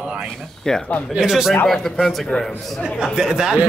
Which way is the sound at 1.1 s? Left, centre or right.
Centre.